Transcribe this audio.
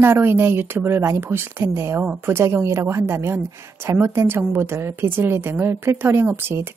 코로나로 인해 유튜브를 많이 보실 텐데요. 부작용이라고 한다면 잘못된 정보들, 비진리 등을 필터링 없이.